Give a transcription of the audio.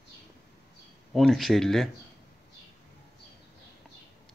13.50.